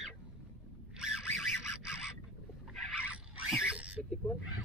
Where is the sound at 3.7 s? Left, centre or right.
Right.